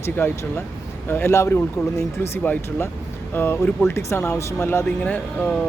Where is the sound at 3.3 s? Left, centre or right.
Left.